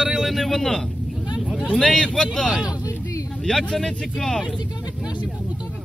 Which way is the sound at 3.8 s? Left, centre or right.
Centre.